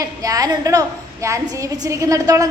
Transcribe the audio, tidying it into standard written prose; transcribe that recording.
ഞാനുണ്ടോ, ഞാൻ ജീവിച്ചിരിക്കുന്നിടത്തോളം.